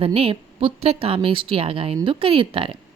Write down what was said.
ಅದನ್ನೇ ಪುತ್ರಕಾಮೇಷ್ಟಿ ಯಾಗ ಎಂದು ಕರೆಯುತ್ತಾರೆ.